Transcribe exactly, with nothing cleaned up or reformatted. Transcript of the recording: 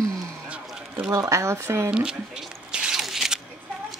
The little elephant.